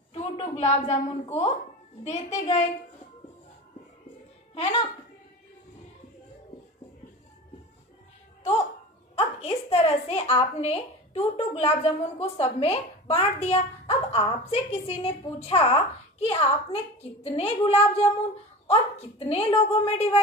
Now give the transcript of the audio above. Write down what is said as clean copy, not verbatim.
2 2 गुलाब जामुन को देते गए, है ना। तो अब इस तरह से आपने 2 2 गुलाब जामुन को सब में बांट दिया। अब आपसे किसी ने पूछा कि आपने कितने गुलाब जामुन और कितने लोगों में डिवाइड